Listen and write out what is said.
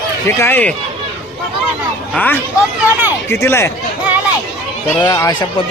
हे काय आहे? हा, कितीला आहे? तर अशा पद्धती.